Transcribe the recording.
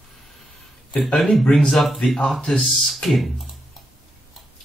It only brings up the outer skin.